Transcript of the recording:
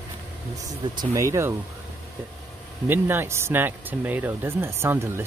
This is the tomato, the midnight snack tomato. Doesn't that sound delicious?